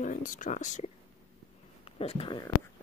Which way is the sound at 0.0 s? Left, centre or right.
Left.